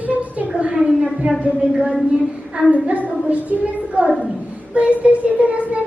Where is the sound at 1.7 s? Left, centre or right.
Right.